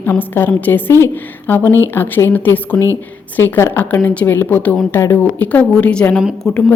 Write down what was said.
నమస్కారం చేసి అవని అక్షయ్ను తీసుకుని శ్రీకర్ అక్కడి నుంచి వెళ్ళిపోతూ ఉంటాడు. ఇక ఊరి జనం కుటుంబ